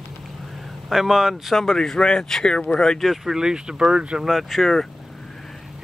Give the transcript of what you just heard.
I'm on somebody's ranch here where I just released the birds. I'm not sure.